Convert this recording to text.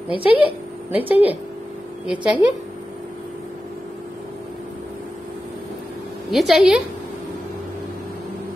नहीं चाहिए, नहीं चाहिए, ये चाहिए, ये चाहिए।